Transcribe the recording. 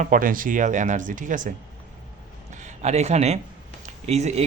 Potential energy, ঠিক আছে? আর এখানে এই যে।